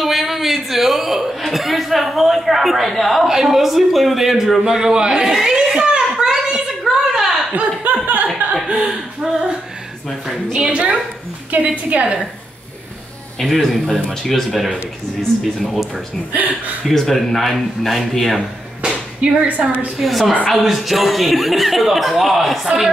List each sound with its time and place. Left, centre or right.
0.0 s a man's voice: centre
5.3 s a sound: centre
7.5 s speech: right
8.6 s a sound: centre
10.2 s a man's voice: centre
10.6 s a woman's voice: right
13.4 s a man's voice: centre
16.3 s speech: right
16.8 s a man's voice: centre
18.9 s a sound: centre
20.0 s a man's voice: centre